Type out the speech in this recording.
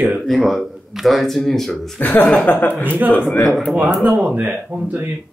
今、第一人者ですからね。そうですね。もうあんなもんね、本当に。